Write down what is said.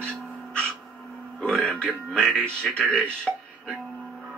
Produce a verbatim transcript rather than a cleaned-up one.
Boy, I'm getting mighty sick of this.